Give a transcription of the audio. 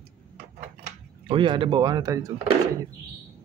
Oh iya, ada bawaan tadi tuh. Saya gitu.